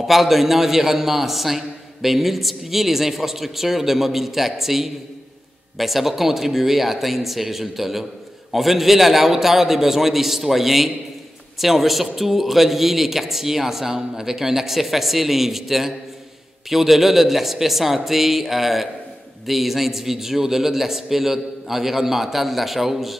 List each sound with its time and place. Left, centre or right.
0.0 s speech: centre